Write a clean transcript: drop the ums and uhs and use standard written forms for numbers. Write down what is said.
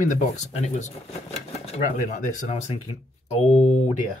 In the box and it was rattling like this, and I was thinking, oh dear.